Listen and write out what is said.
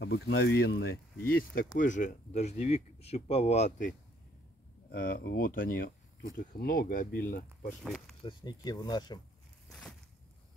Обыкновенный. Есть такой же дождевик шиповатый. Вот они, тут их много, обильно пошли в сосняке в нашем.